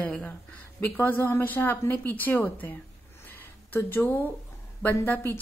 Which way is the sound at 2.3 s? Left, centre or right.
Left.